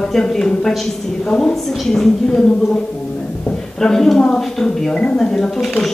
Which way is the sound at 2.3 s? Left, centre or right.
Centre.